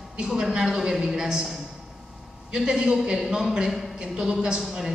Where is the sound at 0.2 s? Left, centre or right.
Centre.